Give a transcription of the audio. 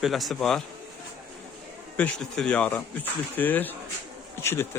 Beləsi var. 5 litr yarım, 3 litr, 2 litr.